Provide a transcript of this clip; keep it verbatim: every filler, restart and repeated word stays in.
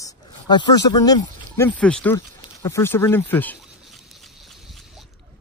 My first ever nymph, nymph fish, dude. My first ever nymph fish.